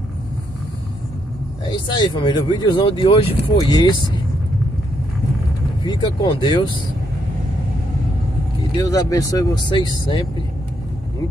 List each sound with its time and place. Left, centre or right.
1.7 s speech: left
5.9 s speech: left
8.8 s speech: centre